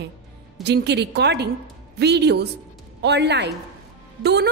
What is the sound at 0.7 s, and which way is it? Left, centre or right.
A woman's voice, right.